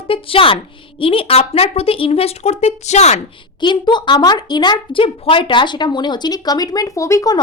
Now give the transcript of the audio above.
চান, ইনি আপনার প্রতি ইনভেস্ট করতে চান, কিন্তু আমার এনার যে ভয়টা সেটা মনে হচ্ছে ইনি কমিটমেন্ট ফোবিকও।